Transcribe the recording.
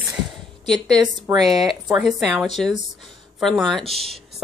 Get this bread for his sandwiches for lunch.